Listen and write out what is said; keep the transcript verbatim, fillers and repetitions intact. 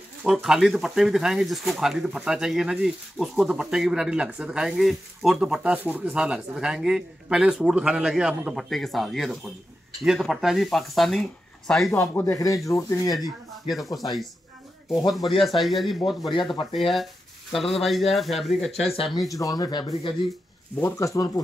और खाली दुपट्टे भी दिखाएंगे। जिसको खाली दुपट्टा चाहिए ना जी, उसको दुपट्टे की वैरायटी अलग से दिखाएंगे और दुपट्टा सूट के साथ अलग से दिखाएंगे। पहले सूट दिखाने लगे आप दुपट्टे के साथ। ये देखो जी, ये दुपट्टा जी पाकिस्तानी। साइज तो आपको देख रहे हैं, जरूरत ही नहीं है जी। ये देखो साइज बहुत बढ़िया साइज है जी, बहुत बढ़िया दुपट्टे है, कलर वाइज है, फैब्रिक अच्छा है, सेमी चिनॉन में फैब्रिक है जी। बहुत कस्टमर।